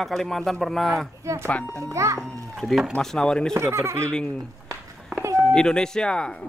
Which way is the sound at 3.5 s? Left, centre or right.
Right.